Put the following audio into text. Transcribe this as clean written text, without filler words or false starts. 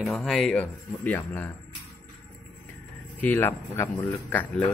Nó hay ở một điểm là khi gặp một lực cản lớn.